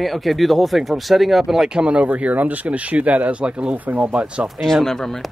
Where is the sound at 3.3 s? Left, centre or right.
Right.